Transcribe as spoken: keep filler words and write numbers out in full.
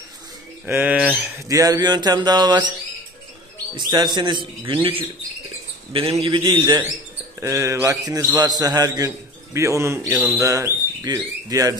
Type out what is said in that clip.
Ee, diğer bir yöntem daha var. İsterseniz günlük benim gibi değil de e, vaktiniz varsa her gün bir onun yanında bir diğer.